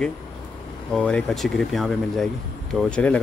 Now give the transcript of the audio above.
और एक अच्छी ग्रिप यहाँ पे मिल जाएगी। तो चलिए लगा।